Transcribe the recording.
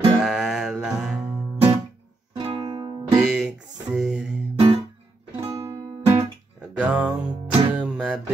Bright light, big city. Gone to my.